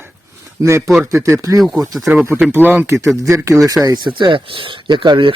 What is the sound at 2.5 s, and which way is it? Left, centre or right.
Speech, right.